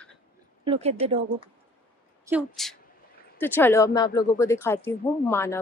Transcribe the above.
Look at the dog, cute. तो चलो अब मैं आप लोगों को दिखाती हूँ माना।